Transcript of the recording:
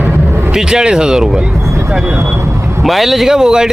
ती 40,000 रुपये. मायलेज काय भाऊ गाडी?